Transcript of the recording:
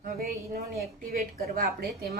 હવે ઈનોને એક્ટિવેટ કરવા આપણે તેમાં